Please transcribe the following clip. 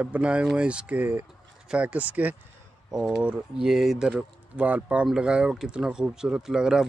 बनाए हुए हैं इसके फैकस के। और ये इधर वाल पाम लगाया हुआ कितना खूबसूरत लग रहा है।